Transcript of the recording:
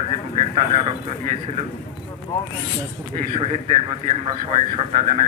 যে বুকের তাজা রক্ত দিয়েছিল, এই শহীদদের প্রতি আমরা সবাই শ্রদ্ধা জানাই।